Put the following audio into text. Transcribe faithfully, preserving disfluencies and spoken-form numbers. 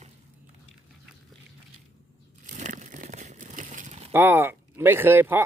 ก็ไม่เคยเพาะ